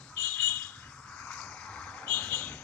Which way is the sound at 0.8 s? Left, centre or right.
Centre.